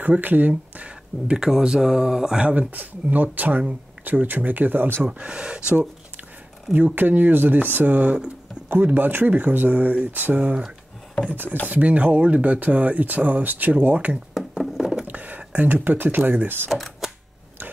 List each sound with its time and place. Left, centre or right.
0.0 s speech: right; by 2.4 s centre
2.7 s speech: right
5.0 s speech: right
6.7 s speech: right
8.6 s speech: right
11.6 s speech: right
14.8 s a sound: centre
15.0 s speech: right
16.7 s cash register: centre